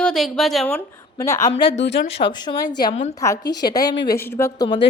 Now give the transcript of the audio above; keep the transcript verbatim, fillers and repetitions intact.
দেখবা যেমন মানে আমরা দুজন সবসময় যেমন থাকি সেটাই আমি বেশিরভাগ তোমাদের।